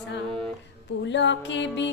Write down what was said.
পুলকে।